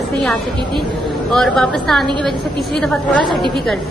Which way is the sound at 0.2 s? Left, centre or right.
Centre.